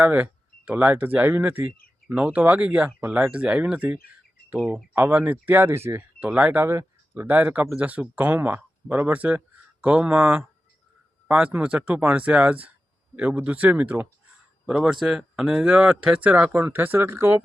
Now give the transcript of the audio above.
આવે તો લાઇટ હજી આવી નથી. 9 તો વાગી ગયા પણ લાઇટ હજી આવી નથી, તો આવવાની તૈયારી છે. તો લાઇટ આવે તો ડાયરેક્ટ આપણે જઈશું ઘઉંમાં, બરાબર છે. ઘઉંમાં પાંચમું છઠ્ઠું પાણ છે આજ, એવું બધું છે મિત્રો, બરાબર છે. અને જો ઠેસર હાંકવાનું, ઠેસર એટલે કે.